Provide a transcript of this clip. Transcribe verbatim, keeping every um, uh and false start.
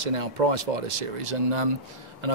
In our Prizefighter series, and um, and.